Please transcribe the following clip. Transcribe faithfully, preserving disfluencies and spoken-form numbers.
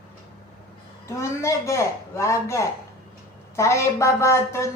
துணுக வாங்க சாய்பாபா.